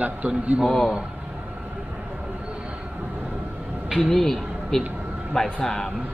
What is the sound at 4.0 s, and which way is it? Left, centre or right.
Speech, centre.